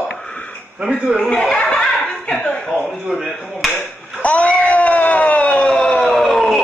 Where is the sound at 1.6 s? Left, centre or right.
Left.